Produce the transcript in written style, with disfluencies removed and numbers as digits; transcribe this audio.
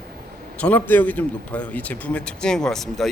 전압 대역이 좀 높아요. 이 제품의 특징인 것 같습니다.